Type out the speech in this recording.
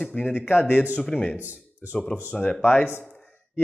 Disciplina de Cadeia de Suprimentos. Eu sou o professor André Paz e